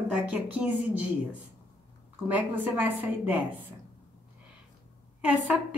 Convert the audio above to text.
Daqui a 15 dias. Como é que você vai sair dessa? Essa